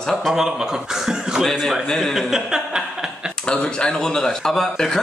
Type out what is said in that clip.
Habt. Machen wir noch mal, komm. Nee. Also wirklich eine Runde reicht. Aber ihr könnt